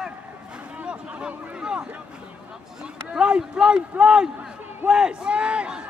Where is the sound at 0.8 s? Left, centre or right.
Centre.